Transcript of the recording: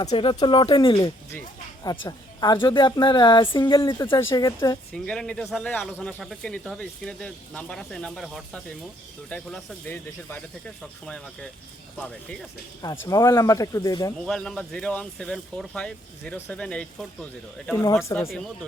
আচ্ছা, এটা হচ্ছে লটে নিলে। জি। আচ্ছা, আর যদি আপনার সিঙ্গেল নিতে চায় সেক্ষেত্রে? সিঙ্গেলে নিতে চাইলে আলোচনা সাপেক্ষে নিতে হবে। স্ক্রিনে যে নাম্বার আছে, এই নাম্বারে হোয়াটসঅ্যাপ, ইমো দুটাই খোলা আছে। দেশ দেশের বাইরে থেকে সবসময় আমাকে পাবে, ঠিক আছে? আচ্ছা, মোবাইল নাম্বারটা একটু দিয়ে দেন। Mobile number 01745078420। এটা ইমো, হোয়াটসঅ্যাপ আছে। WhatsApp, imo.